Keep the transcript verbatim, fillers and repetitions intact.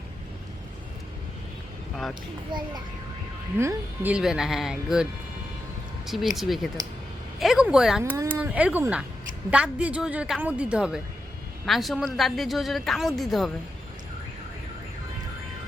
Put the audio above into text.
হুম, গিলবে না। হ্যাঁ, গুড। চিবিয়ে চিবিয়ে খেতে হবে। এরকম করে না, উম, এরকম না, দাঁত দিয়ে জোরে জোরে কামড় দিতে হবে। মাংসের মধ্যে দাঁত দিয়ে জোরে জোরে কামড় দিতে হবে।